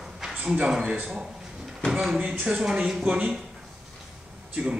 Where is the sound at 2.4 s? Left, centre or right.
Centre.